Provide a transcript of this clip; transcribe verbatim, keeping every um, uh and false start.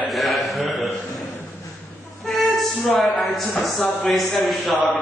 That's right, I took the subway sandwich shop.